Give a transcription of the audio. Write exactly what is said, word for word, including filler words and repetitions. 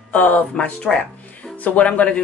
of my strap. So what I'm gonna do